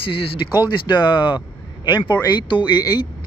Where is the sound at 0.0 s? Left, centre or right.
Left.